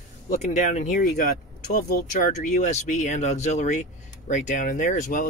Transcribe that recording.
Looking down in here, you got 12-volt charger, USB, and auxiliary right down in there, as well